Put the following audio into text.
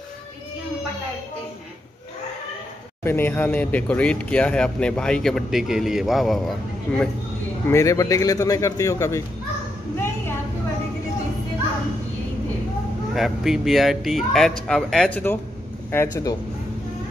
हम पकड़ते हैं। पे नेहा ने डेकोरेट किया है अपने भाई के बर्थडे के लिए। वाह वाह वाह। मेरे बर्थडे के लिए तो नहीं करती हो कभी? नहीं, आपके बर्थडे के लिए तो इससे हम किए ही थे। Happy BITH। अब H दो, H दो।